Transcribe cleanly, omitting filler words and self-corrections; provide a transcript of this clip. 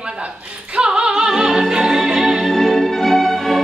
Like that. Cani.